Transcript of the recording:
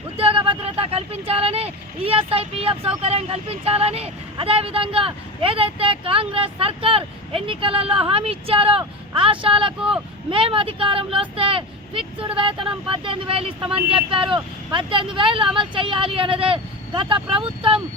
ఉద్యోగ భద్రత కల్పించాలని, ఈఎస్ఐ పిఎఫ్ సౌకర్యం కల్పించాలని, అదేవిధంగా ఏదైతే కాంగ్రెస్ సర్కార్ ఎన్నికలలో హామీ ఇచ్చారో ఆశాలకు మేము అధికారంలో వస్తే ఫిక్స్డ్ వేతనం 18,000 ఇస్తామని చెప్పారు. 18,000 అమలు చేయాలి అనేది గత ప్రభుత్వం.